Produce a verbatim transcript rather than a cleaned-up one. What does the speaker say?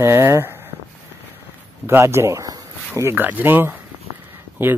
हैं गाजरें, ये गाजरें हैं, ये।